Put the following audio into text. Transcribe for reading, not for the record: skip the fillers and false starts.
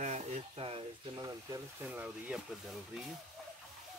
Este manantial está en la orilla, pues, del río.